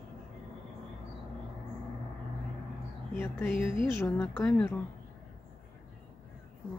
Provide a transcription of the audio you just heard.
Я-то ее вижу, а на камеру.